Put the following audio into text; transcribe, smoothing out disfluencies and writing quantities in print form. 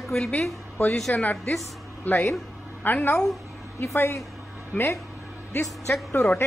Will be positioned at this line, and now if I make this chuck to rotate.